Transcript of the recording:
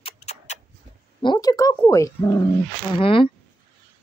Ну ты какой? Угу.